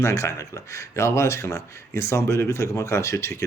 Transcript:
Kaynaklı. Ya Allah aşkına insan böyle bir takıma karşı çekilir.